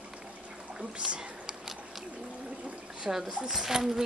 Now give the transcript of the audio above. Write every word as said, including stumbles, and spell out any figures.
Oops. So this is Sanrio.